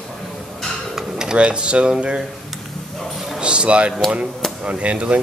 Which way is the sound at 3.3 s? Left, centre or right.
Right.